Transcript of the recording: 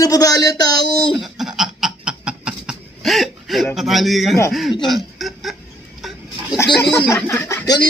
Napatali ang tao. Patali ka na. Ba't ganun? Kanina.